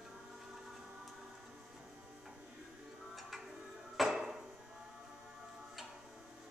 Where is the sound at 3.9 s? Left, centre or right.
Centre.